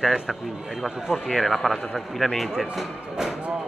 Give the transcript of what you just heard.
Testa, quindi è arrivato il portiere, l'ha parata tranquillamente.